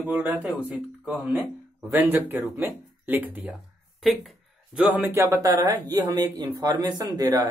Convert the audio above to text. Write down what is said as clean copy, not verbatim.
बोल रहे थे, उसी को हमने व्यंजक के रूप में लिख दिया। ठीक, जो हमें क्या बता रहा है, ये हमें एक इंफॉर्मेशन दे रहा।